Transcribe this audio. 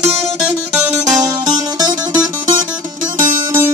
(no speech)